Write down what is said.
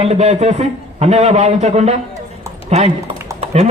దయచేసి అన్యగా భావించకుండా. Thank you.